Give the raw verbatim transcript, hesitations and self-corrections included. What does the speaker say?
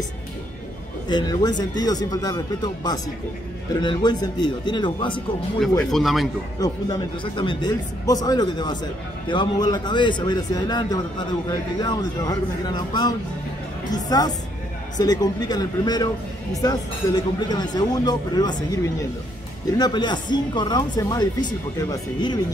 En el buen sentido, sin faltar de respeto, básico. Pero en el buen sentido, tiene los básicos muy buenos. El, El fundamento. Los fundamentos, exactamente. Él, vos sabés lo que te va a hacer. Te va a mover la cabeza, va a ir hacia adelante, va a tratar de buscar el takedown, de trabajar con el ground and pound. Quizás se le complica en el primero, quizás se le complica en el segundo, pero él va a seguir viniendo. Y en una pelea cinco rounds es más difícil porque él va a seguir viniendo.